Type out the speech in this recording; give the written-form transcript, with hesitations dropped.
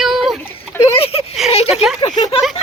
তুমি এইটা।